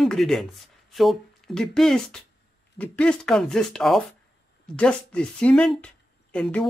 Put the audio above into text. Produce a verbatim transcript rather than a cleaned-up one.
Ingredients. So the paste, the paste consists of just the cement and the